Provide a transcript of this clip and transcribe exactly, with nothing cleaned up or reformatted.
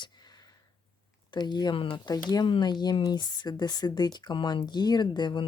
Таємно, таємне є місце, де сидить командир, де вони.